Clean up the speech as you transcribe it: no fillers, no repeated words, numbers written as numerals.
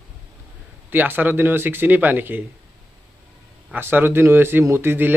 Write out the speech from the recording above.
তুই আছাদুদ্দিন ওৱেচিক চিনি পা নেকি? আছাদুদ্দিন ওৱেচি মুতি দিলে।